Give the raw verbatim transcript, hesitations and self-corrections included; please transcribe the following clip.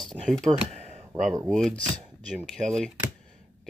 Austin Hooper, Robert Woods, Jim Kelly.